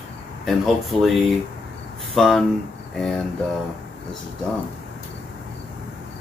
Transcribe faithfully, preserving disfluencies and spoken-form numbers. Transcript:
And hopefully fun and, uh, this is dumb.